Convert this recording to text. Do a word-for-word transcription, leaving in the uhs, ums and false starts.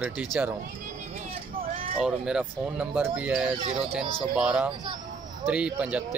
Teacher हूँ और मेरा फ़ोन नंबर भी है ज़ीरो तीन सौ बारह त्री पचहत्तर।